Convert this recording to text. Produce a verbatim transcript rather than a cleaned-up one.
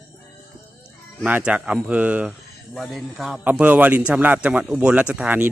มาจากอำเภอ วารินครับ อำเภอวารินชำราบจังหวัดอุบลราชธานี